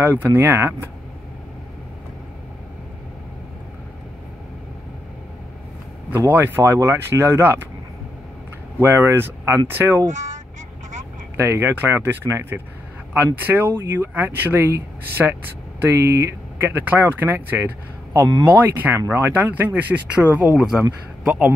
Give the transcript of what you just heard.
Open the app, the Wi-Fi will actually load up. Whereas until, there you go, cloud disconnected. Until you actually get the cloud connected on my camera, I don't think this is true of all of them, but on